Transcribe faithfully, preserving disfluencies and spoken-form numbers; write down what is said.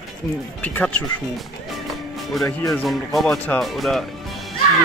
Ein Pikachu-Schuh. Oder hier so ein Roboter oder hier.